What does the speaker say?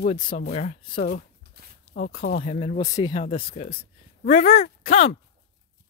Woods somewhere, so I'll call him and we'll see how this goes. River, come!